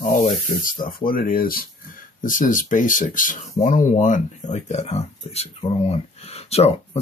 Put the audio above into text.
All that good stuff. What it is. This is Basics 101. You like that, huh? Basics 101. So